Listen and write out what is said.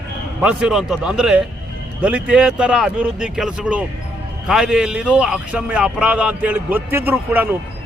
ಬಳಸಿರುವಂಥದ್ದು. ಅಂದರೆ ದಲಿತೇತರ ಅಭಿವೃದ್ಧಿ ಕೆಲಸಗಳು ಕಾಯ್ದೆಯಲ್ಲಿದು ಅಕ್ಷಮ್ಯ ಅಪರಾಧ ಅಂತೇಳಿ ಗೊತ್ತಿದ್ರೂ ಕೂಡ.